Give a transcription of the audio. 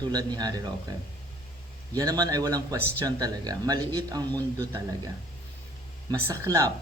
Tulad ni Harry Roque. Yan naman ay walang question talaga. Maliit ang mundo talaga. Masaklap.